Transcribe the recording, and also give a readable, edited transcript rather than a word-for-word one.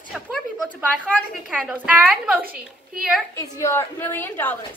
To poor people to buy Hanukkah candles. And Moshe, here is your $1 million.